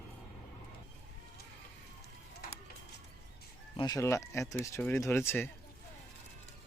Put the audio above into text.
মাশাআল্লাহ, এত স্ট্রবেরি ধরেছে।